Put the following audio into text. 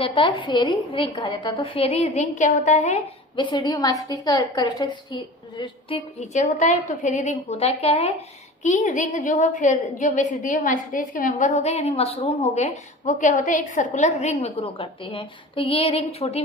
जाता है? फेरी रिंग कहा जाता है। तो फेरी रिंग क्या होता है? बेसिडियोमाइसिटीज का कैरेक्टरिस्टिक फीचर होता है। तो फेरी रिंग होता क्या है कि रिंग जो है, फिर जो बेसिडियोमाइसिटीज के मेंबर हो गए यानी मशरूम हो गए, वो क्या होता है, एक सर्कुलर रिंग में ग्रो करते हैं। तो ये रिंग छोटी।